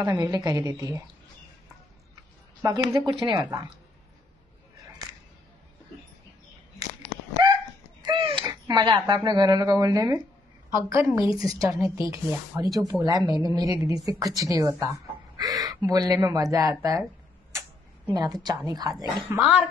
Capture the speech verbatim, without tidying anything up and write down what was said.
तो मेरे लिए कर ही देती है, बाकी इनसे कुछ नहीं होता। मजा आता है अपने घर वालों का बोलने में। अगर मेरी सिस्टर ने देख लिया और ये जो बोला है मैंने, मेरी दीदी से कुछ नहीं होता, बोलने में मजा आता है। मेरा तो चांदी खा जाएगी मार।